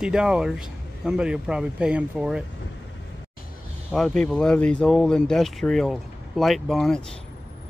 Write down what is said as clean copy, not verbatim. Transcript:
$50. Somebody will probably pay him for it. A lot of people love these old industrial light bonnets.